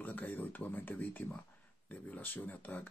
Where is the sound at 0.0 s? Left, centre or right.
Left.